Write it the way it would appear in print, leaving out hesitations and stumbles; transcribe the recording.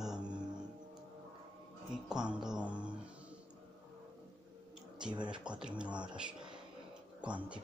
E quando tiver as 4000 horas, quando tiver.